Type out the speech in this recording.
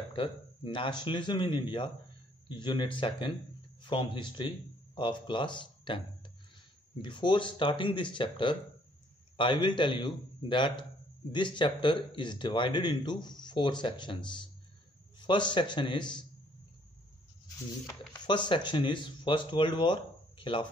Chapter Nationalism in India, Unit 2nd from History of Class 10th. Before starting this chapter, I will tell you that this chapter is divided into four sections. First section is First World War, Khilafat.